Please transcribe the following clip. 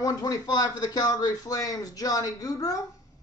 125 for the Calgary Flames, Johnny Gaudreau.